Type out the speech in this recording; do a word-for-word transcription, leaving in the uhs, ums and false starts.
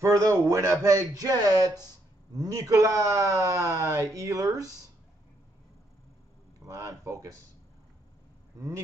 For the Winnipeg Jets, Nikolaj Ehlers. Come on, focus.